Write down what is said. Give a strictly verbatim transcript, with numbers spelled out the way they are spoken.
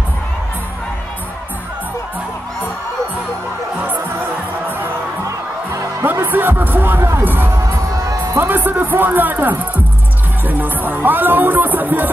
Let me see every phone line. Let me see the phone line there. All I know say.